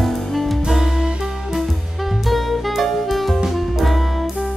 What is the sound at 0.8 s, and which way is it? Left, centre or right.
Music, centre.